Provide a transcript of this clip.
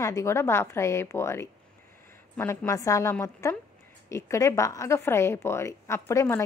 అది కూడా బాగా ఫ్రై అయిపోవాలి. మనకు మసాలా మొత్తం ఇక్కడే బాగా ఫ్రై అయిపోవాలి. అప్పుడే మనకి.